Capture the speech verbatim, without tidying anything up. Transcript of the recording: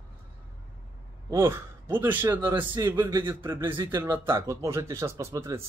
Ох, будущее на России выглядит приблизительно так. Вот можете сейчас посмотреть.